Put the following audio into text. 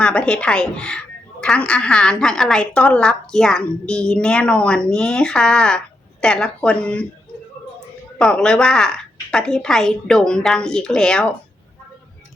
มาประเทศไทย ทั้งอาหารทั้งอะไรต้อนรับอย่างดีแน่นอนนี่ค่ะ แต่ละคน บอกเลยว่าประเทศไทยโด่งดังอีกแล้ว